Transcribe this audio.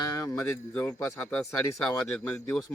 म्हणजे जवळपास आता 6:30 वाजलेत, म्हणजे दिवस.